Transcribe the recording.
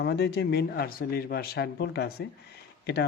আমাদের যে মেন 48 বা 60 ভোল্ট আছে, এটা।